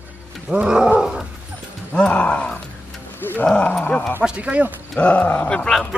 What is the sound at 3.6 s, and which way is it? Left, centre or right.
Speech, left.